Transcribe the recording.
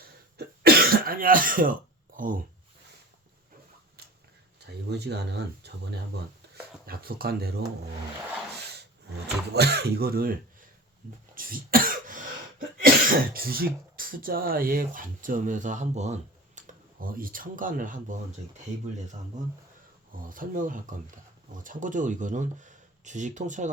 안녕하세요. 어우. 자, 이번 시간은 저번에 한번 약속한 대로 저기 뭐 이거를 주식 투자의 관점에서 한번 이 천간을 한번 저기 대입을 해서 한번 설명을 할 겁니다. 참고적으로 이거는 주식 통찰.